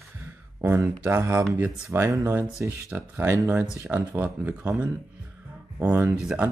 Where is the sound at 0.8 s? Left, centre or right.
Right.